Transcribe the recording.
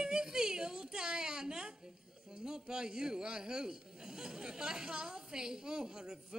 Revealed, Diana? Well, not by you, I hope. By Harvey. Oh, how revolting.